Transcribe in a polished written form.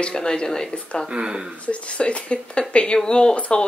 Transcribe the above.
しかないじゃないですか。そしてそれでなんか右往左往。